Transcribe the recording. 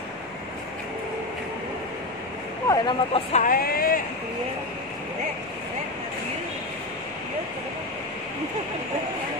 Wah, nama tos sae. Iya.